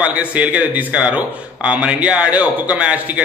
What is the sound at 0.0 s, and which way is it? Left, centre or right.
A man's voice, centre.